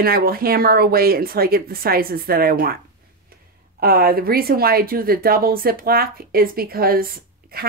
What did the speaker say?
And I will hammer away until I get the sizes that I want. The reason why I do the double Ziploc is because